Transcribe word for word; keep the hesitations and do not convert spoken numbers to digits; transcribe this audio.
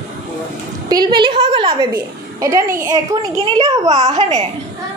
পিলপিলি হৈ গ'লা বেবী, এতিয়া একো নিকিনিলেও হ'ব, হয়নে?